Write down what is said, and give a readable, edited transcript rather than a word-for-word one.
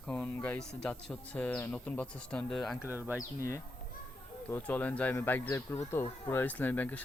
এখন গাইস যাচ্ছে হচ্ছে নতুন বাস স্ট্যান্ডে আঙ্কেলের বাইক নিয়ে। তো চলেন যাই, আমি বাইক ড্রাইভ করবো। তো পুরো ইসলামী ব্যাংকের।